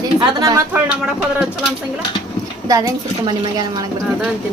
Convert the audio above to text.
ಅದನ್ನ ಮತ್ತೆ ಹೊಳ್ಳಿ ನಾ ಮಾಡಕ್ ಹೋದ್ರ ಚಲೋ ಅನ್ಸಂಗಿಲ್ಲ. ದಾದೇನ್ ಸುರ್ಕೊಂಬ, ನಿಮಗೆ ಮಾಡಕ್ ಬರ್ತದೆ. ಅದ ಅಂತೀನಿ.